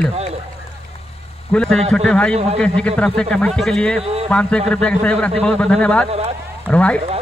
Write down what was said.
कुल से छोटे भाई मुकेश जी की तरफ से कमेटी के लिए 501 रुपया का सहयोग राशि, बहुत बहुत धन्यवाद। और भाई।